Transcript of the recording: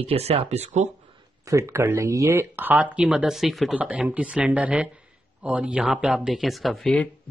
तरीके से आप इसको फिट कर लेंगे। ये हाथ की मदद से ही फिट होता है, एम्प्टी सिलेंडर है। और यहाँ पे आप देखें इसका वेट।